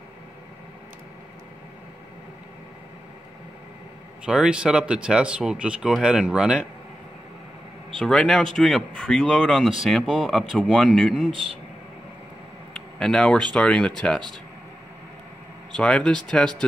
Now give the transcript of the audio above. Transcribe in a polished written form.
So I already set up the test, so we'll just go ahead and run it. So right now it's doing a preload on the sample up to 1 newtons. And now we're starting the test. So I have this test